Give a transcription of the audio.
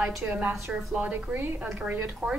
To a Master of Law degree, a graduate course.